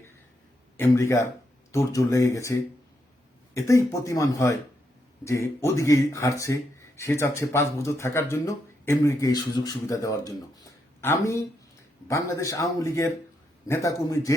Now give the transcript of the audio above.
আমেরিকার তোড়জোড় লেগে গেছে। এতেই প্রতিমান হয় যে ওদিকেই হাঁটছে, সে চাচ্ছে 5 বছর থাকার জন্য, আমেরিকা এই সুযোগ সুবিধা দেওয়ার জন্য। আমি বাংলাদেশ আওয়ামী লীগের নেতাকর্মী যে